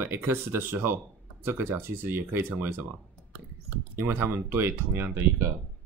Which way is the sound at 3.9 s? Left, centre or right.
Right.